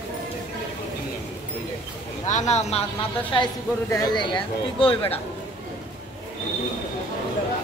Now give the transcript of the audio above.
না না, মাদ্রাসা আইছি গরু দেখে লেগে। তুই কই বেটা?